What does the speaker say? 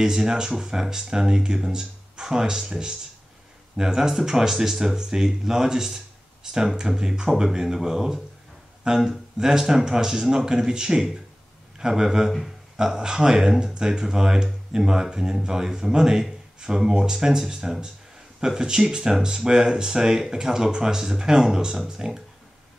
Is in actual fact Stanley Gibbons' price list. Now that's the price list of the largest stamp company probably in the world, and their stamp prices are not going to be cheap. However, at a high end they provide, in my opinion, value for money for more expensive stamps. But for cheap stamps, where say a catalogue price is £1 or something,